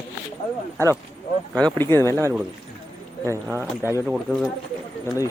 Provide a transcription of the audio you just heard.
Hello, അങ്ങ് പിടിക്കുന്നത് മെല്ലെ മെല്ലെ കൊടുക്കും. ആ രാജുവേട്ടൻ കൊടുക്കുന്നത്.